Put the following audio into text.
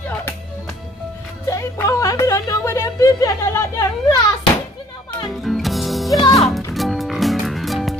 Hey, boy, I don't know where them people and a lot them rascal, you know, man. Yeah.